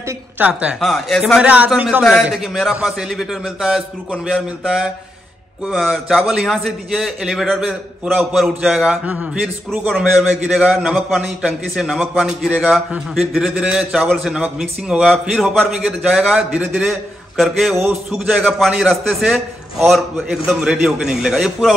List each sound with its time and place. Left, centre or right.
0.4 s a man's voice: centre
0.7 s a man's voice: centre
1.4 s a man's voice: right
2.3 s a man's voice: centre
9.0 s a man's voice: right
10.7 s a man's voice: centre
12.4 s speech: centre
13.1 s a man's voice: centre